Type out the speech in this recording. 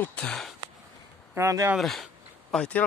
Grande Andre. Vai, tira.